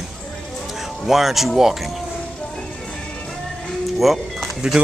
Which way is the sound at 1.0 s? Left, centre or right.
Centre.